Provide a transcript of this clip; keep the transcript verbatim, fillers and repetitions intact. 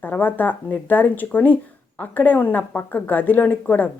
తర్వాత నిర్ధారించుకొని అక్కడే ఉన్న పక్క గదిలోనికి కూడా.